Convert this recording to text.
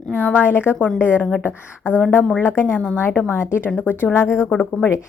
വായിലൊക്കെ കൊണ്ട് കയറും കേട്ടോ. അതുകൊണ്ട് ആ മുള്ളൊക്കെ ഞാൻ നന്നായിട്ട് മാറ്റിയിട്ടുണ്ട്. കൊച്ചു പിള്ളേർക്കൊക്കെ കൊടുക്കുമ്പോഴേ.